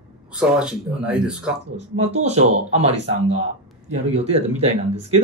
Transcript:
ふさわしいんではないですか。そうです。まあ当初、甘利さんがやる予定だったみたいなんですけど、